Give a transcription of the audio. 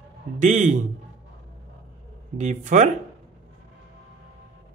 D. D for